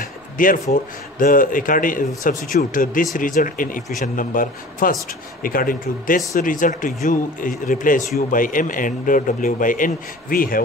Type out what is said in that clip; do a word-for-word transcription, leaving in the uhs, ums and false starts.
Therefore, the according substitute this result in equation number first. According to this result, U replace U by M and W by N, we have.